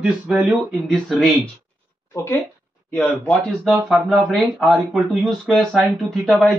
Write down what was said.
This value in this range. Okay, here what is the formula of range? R equal to u square sine 2 theta by